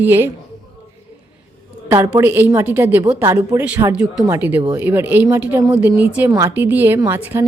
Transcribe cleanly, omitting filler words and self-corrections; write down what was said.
দিয়ে তারপরে এই মাটিটা দেব, তার উপরে সারযুক্ত মাটি দেব। এবার এই মাটিটার মধ্যে নিচে মাটি দিয়ে মাঝখানে।